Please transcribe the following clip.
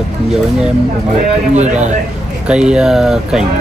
Nhiều anh em ủng hộ cũng như là cây cảnh.